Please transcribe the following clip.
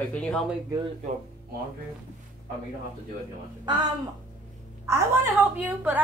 Hey, can you help me do your laundry? I mean, you don't have to do it if you want to. I want to help you, but.